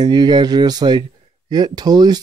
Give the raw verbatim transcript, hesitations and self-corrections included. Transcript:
And you guys are just like, yeah, totally.